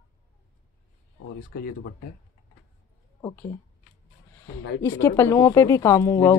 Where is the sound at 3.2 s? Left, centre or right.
Centre.